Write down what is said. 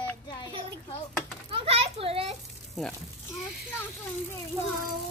Diet Coke. Okay, put it. No. Oh, it's not going very hard.